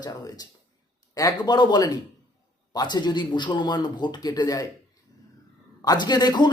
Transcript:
হয়েছে। একবারও বলেনি পাছে যদি মুসলমান ভোট কেটে যায়। আজকে দেখুন।